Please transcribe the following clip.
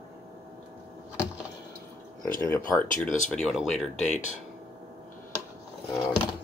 There's going to be a part 2 to this video at a later date.